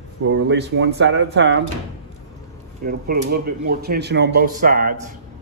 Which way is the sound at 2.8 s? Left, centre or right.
Right.